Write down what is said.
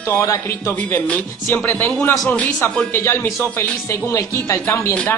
Ahora Cristo vive en mí. Siempre tengo una sonrisa porque ya Él me hizo feliz. Según Él quita, Él también da.